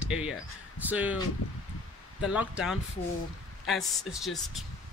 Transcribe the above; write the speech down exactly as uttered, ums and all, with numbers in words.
Area. So the lockdown for us is just.